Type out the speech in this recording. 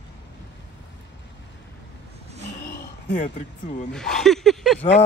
И аттракционы.